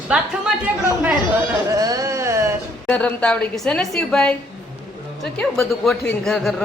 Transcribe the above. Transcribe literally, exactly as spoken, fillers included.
બાથરૂમમાં ઠેકડો માર્યો. ઘર રમતા આવડી ગયું છે ને શિવભાઈ? તો કેવું બધું ગોઠવીને ઘર ઘર.